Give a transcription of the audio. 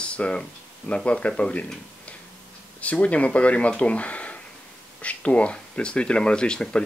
С накладкой по времени. Сегодня мы поговорим о том, что представителям различных